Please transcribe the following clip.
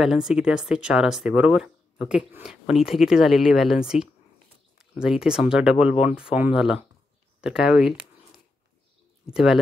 Valency किती असते? चार असते, बरोबर? ओके, पण इथे किती झालेली व्हॅलन्सी? जर इथे समजा double bond form झाला तर काय होईल इथे?